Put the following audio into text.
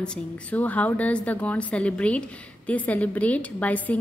So how does the Gond celebrate? They celebrate by singing.